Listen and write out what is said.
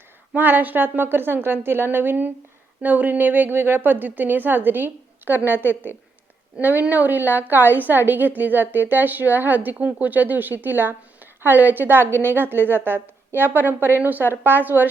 महाराष्ट्रात मकर संक्रांतीला नवीन नवरीने वेगवेगळ्या पद्धतीने साजरी करण्यात येते. नवीन नवरीला काळी साडी घेतली जाते. त्याशिवाय हळदी कुंकूच्या दिवशी तिला हळव्याचे दागिने घातले जातात. या परंपरेनुसार 5 वर्ष.